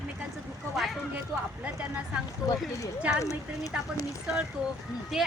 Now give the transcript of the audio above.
एकमेकांचं दुःख वाटून घेतो, आपलं त्यांना सांगतो, चार मैत्रिणीत आपण मिसळतो ते.